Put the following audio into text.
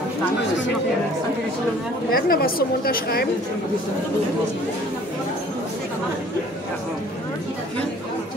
Wir hatten noch was zum Unterschreiben.